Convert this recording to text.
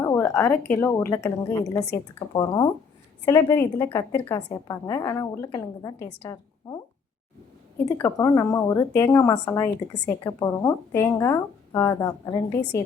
ஒரு அரை கிலோ உருளைக்கிழங்கு இதில் சேர்த்துக்க போகிறோம். சில பேர் இதில் கத்திரிக்காய் சேர்ப்பாங்க, ஆனால் உருளைக்கிழங்கு தான் டேஸ்ட்டாக இருக்கும். இதுக்கப்புறம் நம்ம ஒரு தேங்காய் மசாலா இதுக்கு சேர்க்க போகிறோம். தேங்காய், பாதாம் ரெண்டையும் சேர்த்து.